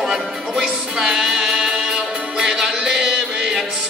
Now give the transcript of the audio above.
And we smell with a Libyan.